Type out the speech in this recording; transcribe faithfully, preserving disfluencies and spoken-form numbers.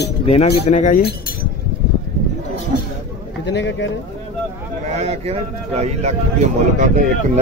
देना कितने का ये? कितने का कह रहे हो? मैं ढाई लाख रुपये मुल्क का। एक।